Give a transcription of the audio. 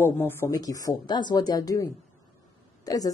More for make it fall. That's what they are doing. That is.